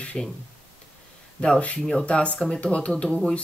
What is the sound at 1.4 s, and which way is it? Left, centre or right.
Speech, left.